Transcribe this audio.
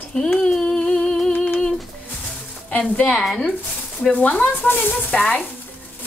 And then we have one last one in this bag.